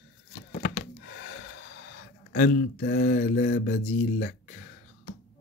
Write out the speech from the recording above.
أنت لا بديل لك.